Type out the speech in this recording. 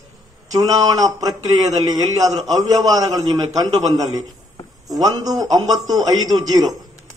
ಚುನಾವಣಾ ಪ್ರಕ್ರಿಯೆಯಲ್ಲಿ ಎಲ್ಲಿಯಾದರೂ ಅವ್ಯವಹಾರಗಳು ನಿಮಗೆ ಕಂಡು ಬಂದಲ್ಲಿ 1950.